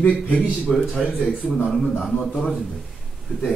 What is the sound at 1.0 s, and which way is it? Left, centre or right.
Speech, centre.